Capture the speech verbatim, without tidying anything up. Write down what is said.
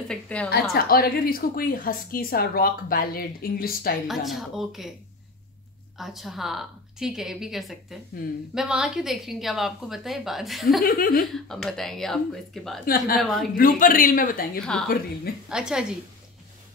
सकते हैं। अच्छा, और अगर इसको कोई हस्की सा rock ballad English style गाना? अच्छा, ओके, अच्छा हाँ ठीक है, ये भी कर सकते हैं। हम्म। मैं वहाँ क्यों देख रही हूँ कि अब आपको पता है बात, हम बताएंगे आपको इसके बाद कि मैं वहाँ ब्लूपर रील में बताएंगे। हाँ। ब्लूपर रील में। अच्छा जी।